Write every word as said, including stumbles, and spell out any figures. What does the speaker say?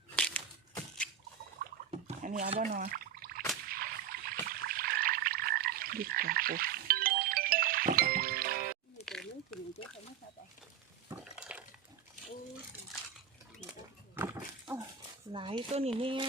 อันนี้เอาบ่นอน ดิกว่าปุ๊ เอ้าหลายตัวนี้แม่